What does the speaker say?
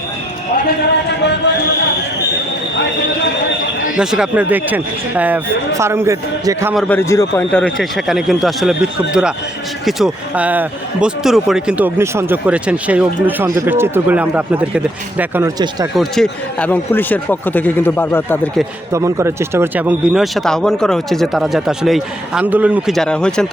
দর্শক, আপনারা দেখছেন ফার্মগেট যে খামারবাড়ি জিরো পয়েন্টটা রয়েছে, সেখানে কিন্তু আসলে বিক্ষুব্ধরা কিছু বস্তুর উপরে কিন্তু অগ্নিসংযোগ করেছেন। সেই অগ্নিসংযোগের চিত্রগুলি আমরা আপনাদেরকে দেখানোর চেষ্টা করছি এবং পুলিশের পক্ষ থেকে কিন্তু বারবার তাদেরকে দমন করার চেষ্টা করছে এবং বিনয়ের সাথে আহ্বান করা হচ্ছে যে তারা যাতে আসলে এই আন্দোলনমুখী যারা হয়েছেন।